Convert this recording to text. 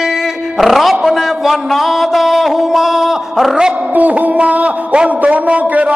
रब ने वनादाहुमा रब्बुहुमा, उन दोनों के।